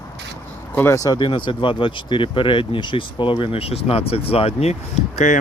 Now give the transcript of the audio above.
Колеса 11, 2, 24 передні, 6,5, 16 задні. КМ.